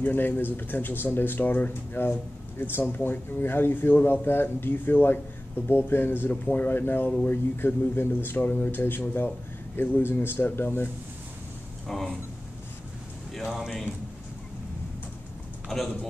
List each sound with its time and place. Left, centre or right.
0.0 s speech: left
11.9 s speech: centre
13.3 s speech: centre